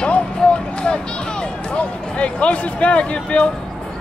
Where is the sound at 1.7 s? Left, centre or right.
Left.